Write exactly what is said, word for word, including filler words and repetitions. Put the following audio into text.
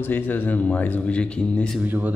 Vocês trazendo mais um vídeo aqui. Nesse vídeo eu vou